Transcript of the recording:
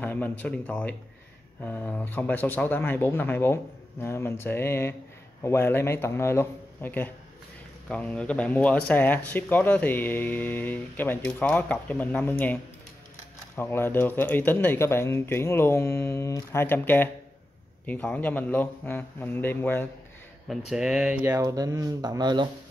Hệ mình số điện thoại 0366824524, mình sẽ qua lấy máy tận nơi luôn. Ok. Còn các bạn mua ở xa ship code đó thì các bạn chịu khó cọc cho mình 50.000, hoặc là được uy tín thì các bạn chuyển luôn 200k, chuyển khoản cho mình luôn. Mình đem qua mình sẽ giao đến tận nơi luôn.